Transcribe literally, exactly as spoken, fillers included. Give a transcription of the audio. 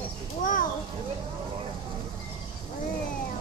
Wow.